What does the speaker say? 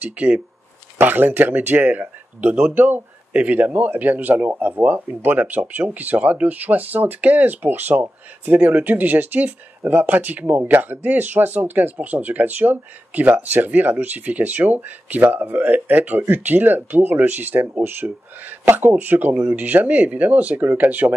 Par l'intermédiaire de nos dents, évidemment, eh bien, nous allons avoir une bonne absorption qui sera de 75%. C'est-à-dire le tube digestif va pratiquement garder 75% de ce calcium qui va servir à l'ossification, qui va être utile pour le système osseux. Par contre, ce qu'on ne nous dit jamais, évidemment, c'est que le calcium